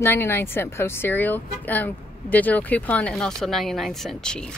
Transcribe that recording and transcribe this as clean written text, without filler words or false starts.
99 cent Post cereal digital coupon, and also 99 cent cheese.